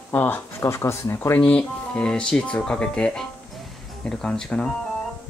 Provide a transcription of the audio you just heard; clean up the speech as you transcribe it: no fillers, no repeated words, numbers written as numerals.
ああ、ふかふかっすね。これに、シーツをかけて寝る感じかな。